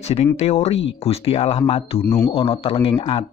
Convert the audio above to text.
Jeneng teori Gusti Allah madunung ana telenging.